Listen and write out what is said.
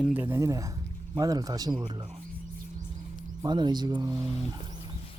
있는데 내년에 마늘을 다 심어버리려고. 마늘이 지금.